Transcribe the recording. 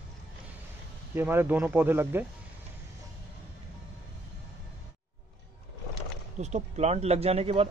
ये हमारे दोनों पौधे लग गए। दोस्तों प्लांट लग जाने के बाद।